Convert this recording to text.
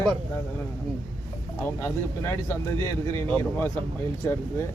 அவங்க அதுக்கு பின்னாடி சந்ததியே இருக்கிறீங்க. நீங்கள் ரொம்ப மகிழ்ச்சியாக இருக்குது.